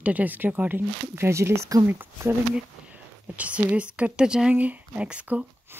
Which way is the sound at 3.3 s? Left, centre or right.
Right.